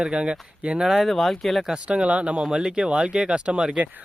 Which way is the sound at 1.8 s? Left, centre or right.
Right.